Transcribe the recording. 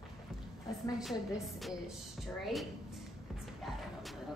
Let's make sure this is straight because we got it a little